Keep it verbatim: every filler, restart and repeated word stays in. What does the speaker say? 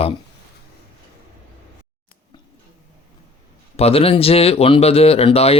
பதினஞ்சு ஒன்பது ரெண்டாயிரம்.